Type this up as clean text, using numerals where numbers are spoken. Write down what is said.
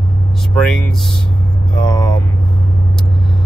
Springs.